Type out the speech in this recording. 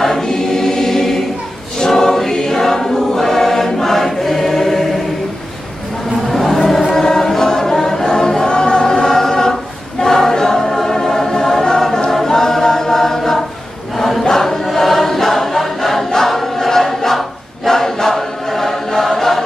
Nik txoria nuen maite.